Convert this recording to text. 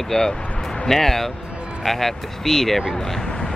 Go. Now I have to feed everyone.